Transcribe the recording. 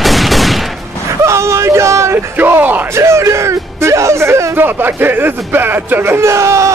Oh my God! God! Junior! This is messed up. I can't. This is bad, Jeffy. No!